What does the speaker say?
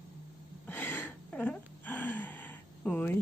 Ой.